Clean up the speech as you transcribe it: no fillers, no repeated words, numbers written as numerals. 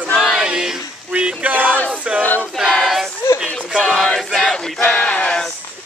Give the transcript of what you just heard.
Flying, we go so fast, it's cars that we pass.